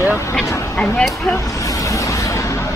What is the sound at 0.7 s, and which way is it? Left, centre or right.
Music, centre.